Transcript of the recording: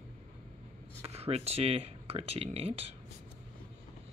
Pretty, pretty neat.